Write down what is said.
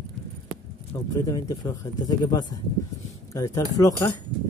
Completamente floja. Entonces, ¿qué pasa? Al estar floja,